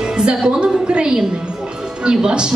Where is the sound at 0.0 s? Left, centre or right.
Right.